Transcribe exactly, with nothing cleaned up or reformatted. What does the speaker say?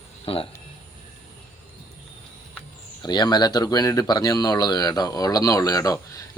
അല്ല, അറിയാൻ മേലാത്തവർക്ക് വേണ്ടിയിട്ട് പറഞ്ഞു തന്നുള്ളത് കേട്ടോ, ഉള്ളെന്നേ ഉള്ളൂ കേട്ടോ.